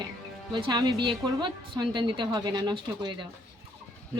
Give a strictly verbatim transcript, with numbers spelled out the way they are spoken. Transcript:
বলছে আমি বিয়ে করব, সন্তান দিতে হবে না, নষ্ট করে দাও।